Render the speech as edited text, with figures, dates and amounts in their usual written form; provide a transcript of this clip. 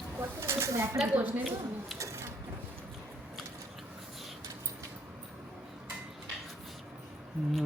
একটা।